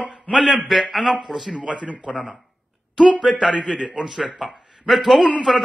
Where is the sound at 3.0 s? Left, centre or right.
Right.